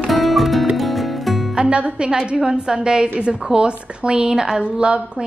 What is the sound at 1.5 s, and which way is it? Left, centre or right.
A woman's voice, right.